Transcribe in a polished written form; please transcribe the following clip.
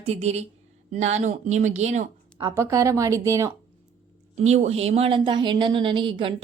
ಮಾಡ್ತಿದ್ದೀರಿ? ನಾನು ನಿಮಗೇನು ಅಪಕಾರ ಮಾಡಿದ್ದೇನೋ? ನೀವು ಹೇಮಾಳಂತಹ ಹೆಣ್ಣನ್ನು ನನಗೆ ಗಂಟು.